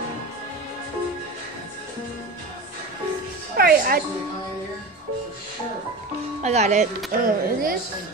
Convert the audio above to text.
Sorry, I got it. Is this?